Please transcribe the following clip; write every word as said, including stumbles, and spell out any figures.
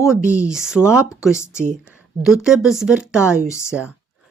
Й слабкості до тебе звертаюся.